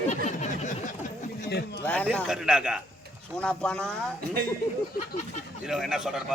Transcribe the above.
வேணாம். கருணாகா. சூனாப்பானா. என்ன சொல்றாரு?